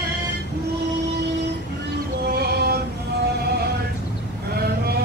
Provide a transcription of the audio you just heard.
Through the night, and